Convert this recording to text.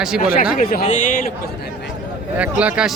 80 বলে না? 1 লাখ 80।